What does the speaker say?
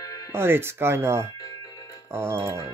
But it's kinda